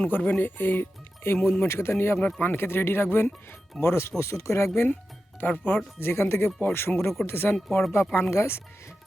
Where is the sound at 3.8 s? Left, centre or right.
Left.